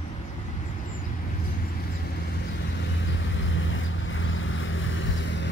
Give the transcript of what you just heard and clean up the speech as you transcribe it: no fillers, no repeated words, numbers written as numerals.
(no speech)